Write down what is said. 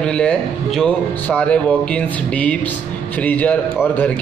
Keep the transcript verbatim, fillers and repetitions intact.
Relay है जो सारे वॉकिंस, डीप्स, फ्रीजर और घर।